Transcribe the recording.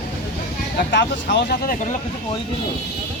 তাও তো সাহস আছে রে, কোনো লোক কিছু কই দিল।